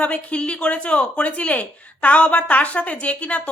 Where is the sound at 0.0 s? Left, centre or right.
Left.